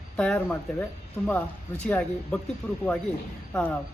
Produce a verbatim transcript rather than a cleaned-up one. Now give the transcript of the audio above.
ತಯಾರು ಮಾಡ್ತೇವೆ. ತುಂಬ ರುಚಿಯಾಗಿ, ಭಕ್ತಿಪೂರ್ವಕವಾಗಿ.